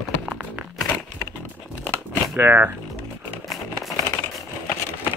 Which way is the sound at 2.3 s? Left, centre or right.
Right.